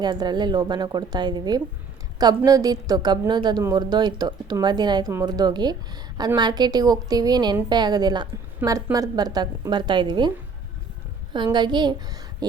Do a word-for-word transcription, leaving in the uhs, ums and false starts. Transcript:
ಅದರಲ್ಲೇ ಲೋಬಾನ ಕೊಡ್ತಾಯಿದ್ದೀವಿ. ಕಬ್ಬಿಣದ್ದಿತ್ತು, ಕಬ್ಬಿಣದ್ದು ಅದು ಮುರಿದೋಯ್ತು, ತುಂಬ ದಿನ ಆಯಿತು ಮುರಿದೋಗಿ. ಅದು ಮಾರ್ಕೆಟಿಗೆ ಹೋಗ್ತೀವಿ, ನೆನಪೇ ಆಗೋದಿಲ್ಲ, ಮರ್ತು ಮರ್ತು ಬರ್ತಾ ಬರ್ತಾಯಿದ್ದೀವಿ. ಹಾಗಾಗಿ.